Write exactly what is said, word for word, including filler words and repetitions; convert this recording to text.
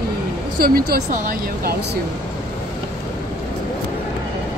上面再散下嘢，好搞笑。